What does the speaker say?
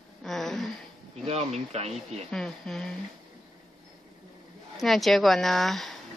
比较敏感一点。嗯嗯。那结果呢？